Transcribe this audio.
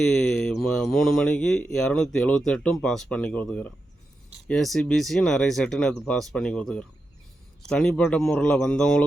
3 மணிக்கு 278ம் பாஸ் பண்ணி கொடுத்துக்கிறேன். ஏசிபிசியும் நிறைய செட்டு நேற்று பாஸ் பண்ணி கொடுத்துக்கிறேன். தனிப்பட்ட முறையில் வந்தவங்களுக்கும்.